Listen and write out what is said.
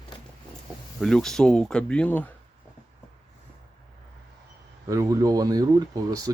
Люксову кабіну. Регульований руль по висоті.